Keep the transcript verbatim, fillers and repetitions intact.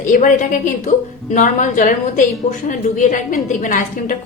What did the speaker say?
এবার এটাকে কিন্তু নর্মাল জলের মধ্যে এই পোর্শনে ডুবিয়ে রাখবেন, দেখবেন আইসক্রিমটা।